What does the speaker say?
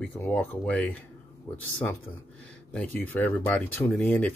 We can walk away with something. Thank you for everybody tuning in. If